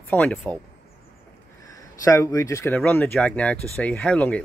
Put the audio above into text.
Find a fault. So we're just going to run the Jag now to see how long it